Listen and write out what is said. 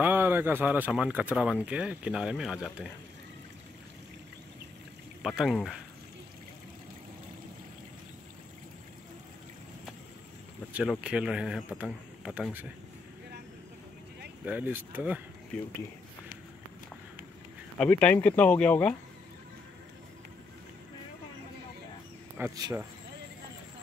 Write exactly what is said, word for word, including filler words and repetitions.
सारा का सारा सामान कचरा बन के किनारे में आ जाते हैं। पतंग, बच्चे लोग खेल रहे हैं पतंग पतंग से। That is the beauty. अभी टाइम कितना हो गया होगा? अच्छा।